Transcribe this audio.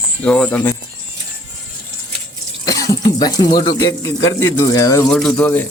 જોવો તમે ભાઈ, મોટું કેક કરી દીધું, હવે મોટું ધોવે.